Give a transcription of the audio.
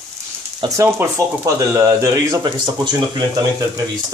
Alziamo un po' il fuoco qua del riso perché sta cuocendo più lentamente del previsto.